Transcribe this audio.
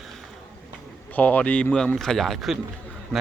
พอดีเมืองมันขยายขึ้น